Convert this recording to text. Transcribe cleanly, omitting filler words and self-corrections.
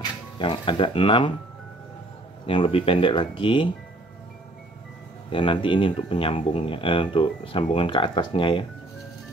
Yang ada 6, yang lebih pendek lagi. Ya, nanti ini untuk penyambungnya, untuk sambungan ke atasnya ya.